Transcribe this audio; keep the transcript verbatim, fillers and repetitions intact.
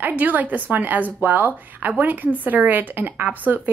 I do like this one as well. I wouldn't consider it an absolute favorite.